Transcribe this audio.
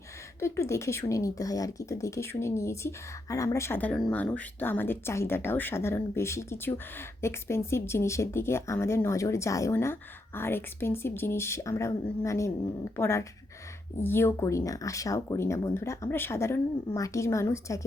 তো একটু দেখে শুনে নিতে হয় আর কি। তো দেখে শুনে নিয়েছি। আর আমরা সাধারণ মানুষ, তো আমাদের চাহিদাটাও সাধারণ, বেশি কিছু এক্সপেন্সিভ জিনিসের দিকে আমাদের নজর যায়ও না। আর এক্সপেন্সিভ জিনিস আমরা মানে পরার ইয়েও করি না, আশাও করি না বন্ধুরা। আমরা সাধারণ মাটির মানুষ যাকে।